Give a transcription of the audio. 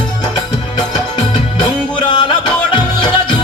బొంగురాల బోడ మీద.